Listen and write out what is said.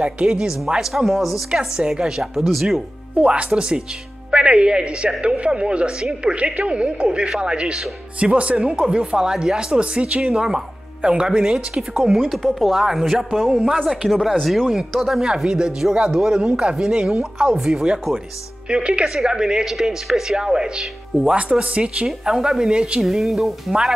Arcades mais famosos que a SEGA já produziu, o Astro City. Pera aí, Ed, se é tão famoso assim, por que que eu nunca ouvi falar disso? Se você nunca ouviu falar de Astro City, normal. É um gabinete que ficou muito popular no Japão, mas aqui no Brasil, em toda a minha vida de jogador, eu nunca vi nenhum ao vivo e a cores. E o que que esse gabinete tem de especial, Ed? O Astro City é um gabinete lindo, maravilhoso,